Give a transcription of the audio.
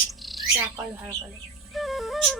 যা কল ভালো করে।